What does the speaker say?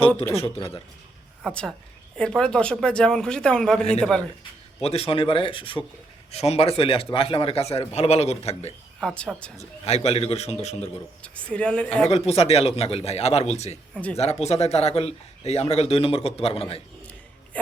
70,000। আচ্ছা, এরপরে দর্শক ভাই যেমন খুশি তেমন ভাবে নিতে পারবে। প্রতি শনিবারে সোমবারে চলে আসতে হবে, আসলে আমার কাছে আর ভালো ভালো গরু থাকবে। আচ্ছা আচ্ছা। হাই কোয়ালিটির গরু, সুন্দর সুন্দর গরু। সিরিয়ালের আমরা কল পোষা দেওয়া লোক না কল ভাই, আবার বলছি, যারা পোষা দেয় তারা কল এই আমরা কল 2 নম্বর করতে পারবো না ভাই।